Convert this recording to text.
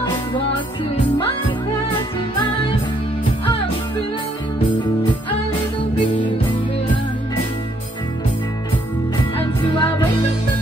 What's in my head tonight? I'm feeling a little peculiar. And do I wake up?